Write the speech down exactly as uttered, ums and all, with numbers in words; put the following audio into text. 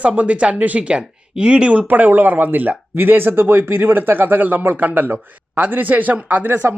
സംബന്ധിച്ച് അന്വേഷിക്കാൻ E D ഉൾപ്പെടെയുള്ളവർ വന്നില്ല. വിദേശത്ത് പോയി പിരിവെടുത്ത കഥകൾ നമ്മൾ കണ്ടല്ലോ. അതിനുശേഷം അതിനെ.